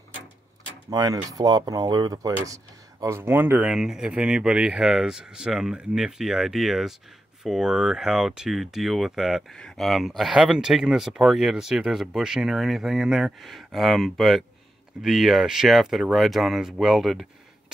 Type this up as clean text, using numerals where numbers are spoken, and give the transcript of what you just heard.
Mine is flopping all over the place. I was wondering if anybody has some nifty ideas for how to deal with that. I haven't taken this apart yet to see if there's a bushing or anything in there, but the shaft that it rides on is welded.